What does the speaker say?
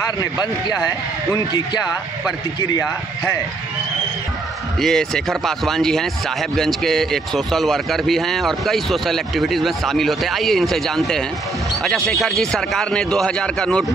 ने बंद किया है, उनकी क्या प्रतिक्रिया है। ये शेखर पासवान जी हैं, साहेबगंज के एक सोशल वर्कर भी हैं और कई सोशल एक्टिविटीज़ में शामिल होते हैं। आइए इनसे जानते हैं। अच्छा शेखर जी, सरकार ने 2000 का नोट